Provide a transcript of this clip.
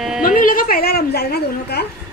Mummy लोग का पहला रमजान है ना दोनों का।